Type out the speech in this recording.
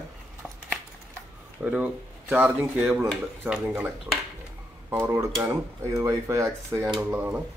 ഒരു charging കേബിളുണ്ട്, charging connector, power കൊടുക്കാനും ഇത് വൈഫൈ ആക്സസ് ചെയ്യാനുള്ളതാണ്.